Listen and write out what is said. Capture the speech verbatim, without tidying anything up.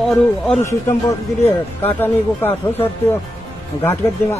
अरू अरू सिस्टम के अरे काटानीको काठ हो सर, त्यो घाटगद्दीमा।